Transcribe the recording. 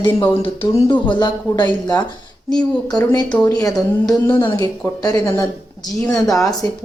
ಒಂದು ತುಂಡು ಹೊಲ ಕೂಡ ಇಲ್ಲ. ನೀವು ಕರುಣೆ ತೋರಿ ಅದೊಂದನ್ನು ನನಗೆ ಕೊಟ್ಟರೆ ನನ್ನ ಜೀವನದ ಆಸೆ.